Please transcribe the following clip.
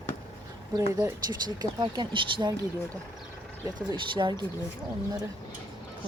Buraya da çiftçilik yaparken işçiler geliyordu. Yatılı işçiler geliyordu. Onları.